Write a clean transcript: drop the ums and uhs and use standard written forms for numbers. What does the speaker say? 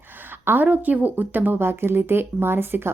ಆರೋಗ್ಯವು ಉತ್ತಮವಾಗಿರಲಿದೆ. ಮಾನಸಿಕ.